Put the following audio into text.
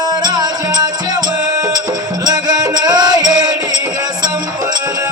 राजाचे व लगन येडी ग संपल.